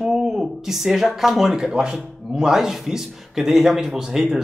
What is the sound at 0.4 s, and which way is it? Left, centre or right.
A man's voice, centre.